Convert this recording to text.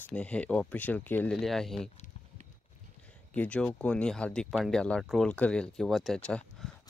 हे official केलेले आहे की जो कोणी हार्दिक पांड्याला ट्रोल करेल किंवा त्याच्या.